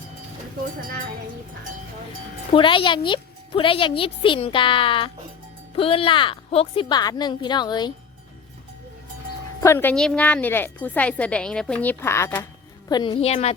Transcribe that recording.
โฆษณาให้ในมีผา ผู้ใดอยากยิบผู้ใดอยากยิบสินกา พื้นละ60 บาทหนึ่งพี่น้องเอ้ย เพิ่นก็ยิบงามนี่แหละ ผู้ใส่เสื้อแดงนี่แหละเพิ่นยิบผากะเพิ่นเฮียนมา